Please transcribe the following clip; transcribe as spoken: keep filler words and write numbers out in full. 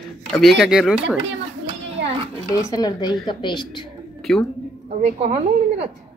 अब ये क्या कह रहे हो इसमें? बेसन और दही का पेस्ट। क्यों? अब ये कहाँ लूंगी मेरा?